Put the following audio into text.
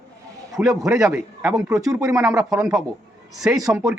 ফুলে ভরে যাবে এবং প্রচুর পরিমাণে আমরা ফলন পাবো, সেই সম্পর্কে।